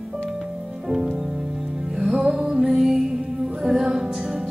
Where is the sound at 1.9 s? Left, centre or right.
Centre.